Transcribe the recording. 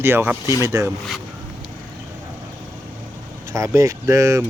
เดียวครับที่ไม่เดิม ขาเบรกเดิม